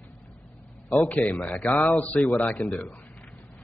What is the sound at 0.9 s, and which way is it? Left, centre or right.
A man's voice, left.